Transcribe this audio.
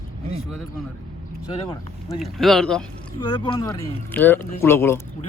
ഇതാ എടുത്തോ. കുളോ കുളോ.